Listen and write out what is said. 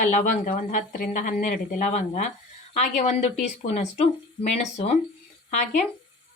ಲವಂಗ ಒಂದು 10ರಿಂದ 12 ಇದೆ ಲವಂಗ, ಹಾಗೆ 1 ಟೀ ಸ್ಪೂನಷ್ಟು ಮೆಣಸು, ಹಾಗೆ.